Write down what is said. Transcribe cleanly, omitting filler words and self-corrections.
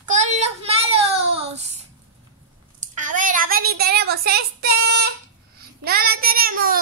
Con los malos. A ver, y tenemos este. No lo tenemos.